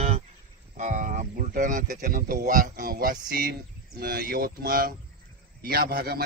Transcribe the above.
बुलढाणा, त्याच्यानंतर वाशिम, यवतमाळ या भागामध्ये.